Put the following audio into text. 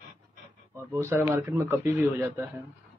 और बहुत सारा मार्केट में कॉपी भी हो जाता है।